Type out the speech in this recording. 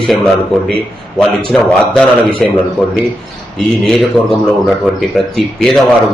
విషయంలో అనుకోండి, వాళ్ళు ఇచ్చిన వాగ్దానాల విషయంలో అనుకోండి, ఈ నియోజకవర్గంలో ఉన్నటువంటి ప్రతి పేదవాడు.